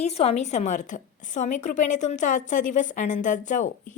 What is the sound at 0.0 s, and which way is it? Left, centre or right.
A woman's voice, left.